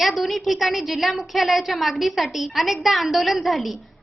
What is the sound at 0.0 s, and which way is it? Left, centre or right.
A woman's voice, centre.